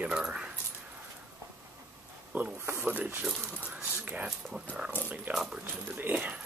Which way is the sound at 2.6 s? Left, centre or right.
Right.